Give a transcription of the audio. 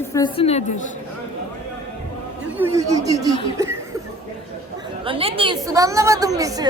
Şifresi nedir? Lan ne diyorsun, anlamadım bir şey.